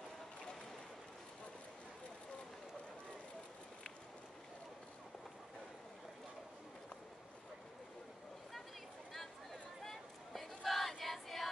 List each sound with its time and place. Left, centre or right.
9.1 s crowd: centre